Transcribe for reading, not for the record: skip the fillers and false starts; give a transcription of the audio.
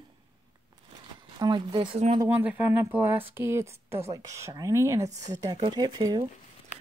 And like this is one of the ones I found in Pulaski. It's those like shiny, and it's a deco tape too.